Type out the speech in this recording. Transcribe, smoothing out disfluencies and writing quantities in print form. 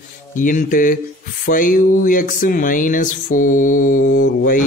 Into 5x minus 4y.